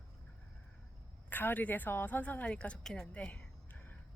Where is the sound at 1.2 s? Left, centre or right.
Left.